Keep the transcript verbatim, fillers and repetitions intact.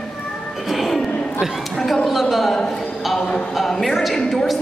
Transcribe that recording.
A couple of uh, uh, uh, marriage endorsements.